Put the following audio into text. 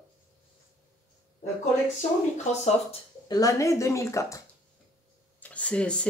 Collection Microsoft, l'année 2004. C'est